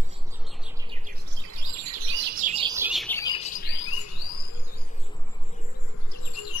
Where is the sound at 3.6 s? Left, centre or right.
Left.